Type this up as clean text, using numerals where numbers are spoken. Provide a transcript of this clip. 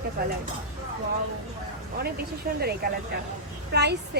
Colour, অনেক বেশি সুন্দর এই কালারটা। প্রাইস।